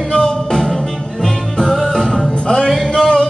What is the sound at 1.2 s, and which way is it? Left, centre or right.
Music, centre.